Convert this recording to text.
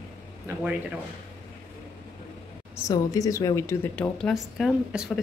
Not worried at all. So this is where we do the Doloplus gum. As for the